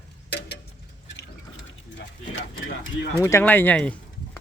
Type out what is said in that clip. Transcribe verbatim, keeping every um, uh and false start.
ดีละดีละดีละดีละ หมูจังไรใหญ่